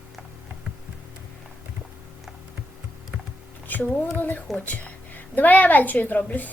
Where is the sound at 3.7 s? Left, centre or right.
Left.